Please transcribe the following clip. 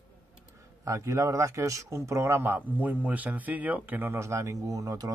Aquí la verdad es que es un programa muy muy sencillo, que no nos da ningún otro